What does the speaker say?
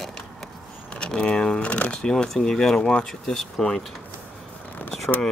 And I guess the only thing you got to watch at this point is try